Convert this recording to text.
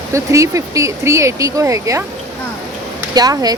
तो 350, 380 को है क्या? हाँ. क्या है?